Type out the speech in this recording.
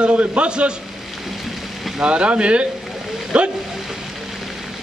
Baczność! Na ramię! Goń!